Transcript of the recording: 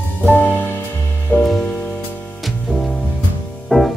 (no speech)